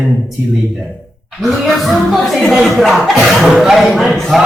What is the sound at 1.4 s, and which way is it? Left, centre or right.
A man's voice, centre.